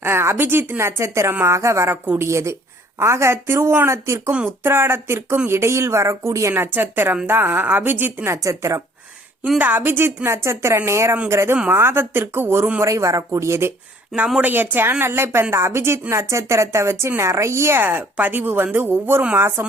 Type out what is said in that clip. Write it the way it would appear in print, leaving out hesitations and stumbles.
அபிஜித் நட்சத்திரமாக வரக்கூடியது. ஆக திருவோணத்திற்கும் உத்திராடத்திற்கும் இடையில் வரக்கூடிய நட்சத்திரம் தான் அபிஜித் நட்சத்திரம். இந்த அபிஜித் நட்சத்திர நேரம்ங்கிறது மாதத்திற்கு ஒரு முறை வரக்கூடியது. நம்முடைய சேனல்ல இப்ப இந்த அபிஜித் நட்சத்திரத்தை வச்சு நிறைய பதிவு வந்து ஒவ்வொரு மாசமும்.